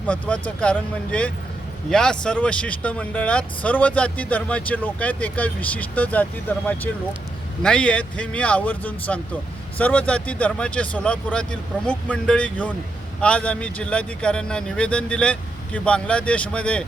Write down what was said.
महत्त्वाचं कारण म्हणजे या सर्व शिष्टमंडळात सर्व जाती धर्माचे लोक आहेत, एका विशिष्ट जाती धर्माचे लोक नाही आहेत, हे मी आवर्जून सांगतो. सर्व जाती धर्माचे सोलापुरातील प्रमुख मंडळी घेऊन आज आम्ही जिल्हाधिकाऱ्यांना निवेदन दिले की बांगलादेशमध्ये.